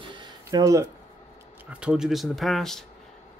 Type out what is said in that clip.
Now look, I've told you this in the past.